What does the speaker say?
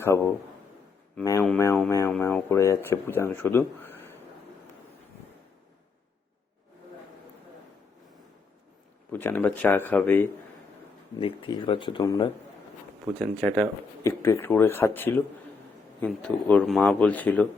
খাবো। ম্যাও ম্যাও ম্যাও ম্যাও করে যাচ্ছে পুচান শুধু। পুচান এবার চা খাবে, দেখতেই পাচ্ছ তোমরা। পুচান চাটা একটু একটু করে খাচ্ছিল, কিন্তু ওর মা বলছিল।